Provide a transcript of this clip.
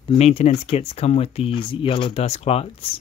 The maintenance kits come with these yellow dust cloths.